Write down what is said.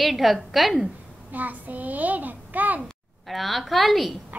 ढक्कन। ढ से ढक्कन। णा खाली।